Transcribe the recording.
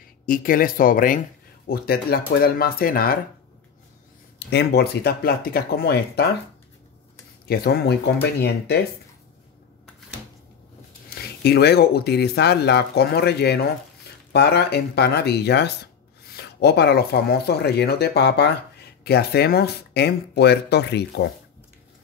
Y que le sobren, usted las puede almacenar en bolsitas plásticas como esta, que son muy convenientes. Y luego utilizarla como relleno para empanadillas o para los famosos rellenos de papa que hacemos en Puerto Rico.